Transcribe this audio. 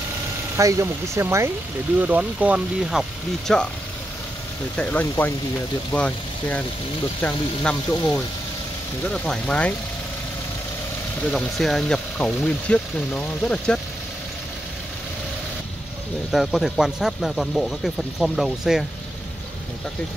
Thay cho một cái xe máy để đưa đón con đi học, đi chợ, để chạy loanh quanh thì tuyệt vời. Xe thì cũng được trang bị 5 chỗ ngồi thì rất là thoải mái. Cái dòng xe nhập khẩu nguyên chiếc thì nó rất là chất. Người ta có thể quan sát là toàn bộ các cái phần form đầu xe, các cái.